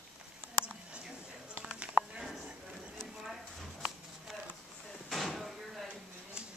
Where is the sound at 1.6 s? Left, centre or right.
Centre.